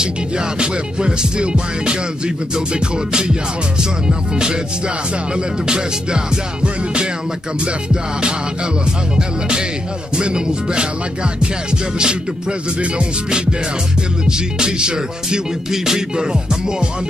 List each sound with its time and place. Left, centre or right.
0.6 s music: right
12.0 s music: right